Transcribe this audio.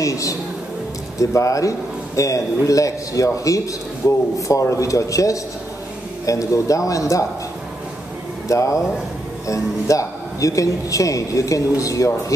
The body and relax your hips, go forward with your chest and go down and up, down and up. You can change, you can use your